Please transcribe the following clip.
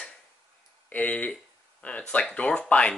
It's like North by